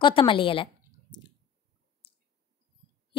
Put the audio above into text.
கொத்தமல்லி இலை.